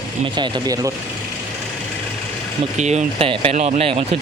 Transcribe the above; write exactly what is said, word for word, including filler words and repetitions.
ไม่ใช่ทะเบียนรถ เมื่อกี้มันแตะไปรอบแรกมันขึ้น